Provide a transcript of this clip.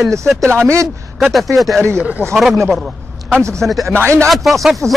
الست العميد كتب فيا تقرير وخرجني بره. امسك سنتين مع ان اكفأ صف.